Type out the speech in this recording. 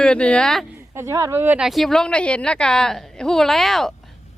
อื่นนี่นะอาจจะฮอดมื้ออื่นอ่ะคลิปลงได้เห็นแล้วก็ฮู้แล้ว